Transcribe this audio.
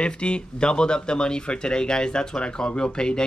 50, doubled up the money for today, guys. That's what I call real payday.